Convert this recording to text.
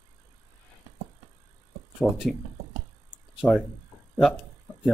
14. Sorry. Yeah.